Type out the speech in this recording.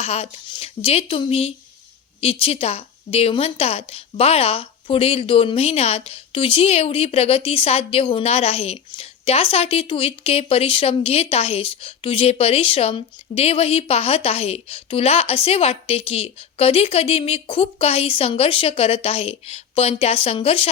आहात जे तुम्ही इच्छिता. देव म्हणतात, बाळा, पुढील 2 महिन्यात तुझी एवढी प्रगती साध्य होणार आहे. त्यासाठी तू इतके परिश्रम घेत आहेस. तुझे परिश्रम देवही पाहत आहे. तुला असे वाटते की कधी कधी मी खूप काही संघर्ष करत आहे, पण त्या संघर्षात.